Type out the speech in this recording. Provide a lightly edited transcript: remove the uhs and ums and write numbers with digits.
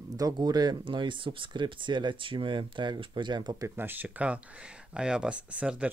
Do góry, no i subskrypcje lecimy, tak jak już powiedziałem, po 15K, a ja Was serdecznie.